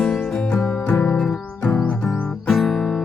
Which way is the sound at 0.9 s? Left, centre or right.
Left.